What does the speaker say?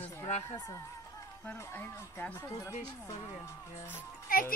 Разбраха се. Първо, от тях се Този беше първия.